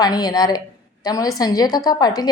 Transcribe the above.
पाणी येणार आहे. त्यामुळे संजय काका पाटील.